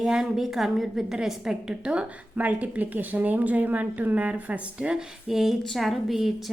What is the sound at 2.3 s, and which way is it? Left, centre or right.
A woman's voice, right.